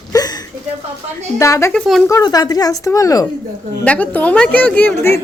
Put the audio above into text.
দাদাকে ফোন করো, তাড়াতাড়ি আসতে বলো। দেখো তোমাকেও গিফট।